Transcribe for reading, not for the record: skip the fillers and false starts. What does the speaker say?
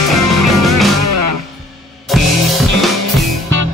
(no speech)